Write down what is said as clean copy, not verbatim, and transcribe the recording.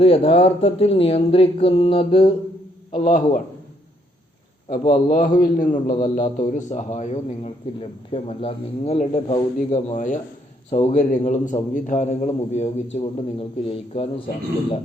യഥാർത്ഥത്തിൽ നിയന്ത്രിക്കുന്നത് അള്ളാഹുവാണ്. അപ്പോൾ അള്ളാഹുവിൽ നിന്നുള്ളതല്ലാത്ത ഒരു സഹായവും നിങ്ങൾക്ക് ലഭ്യമല്ല. നിങ്ങളുടെ ഭൗതികമായ സൗകര്യങ്ങളും സംവിധാനങ്ങളും ഉപയോഗിച്ചുകൊണ്ട് നിങ്ങൾക്ക് ജയിക്കാനും സാധ്യമല്ല.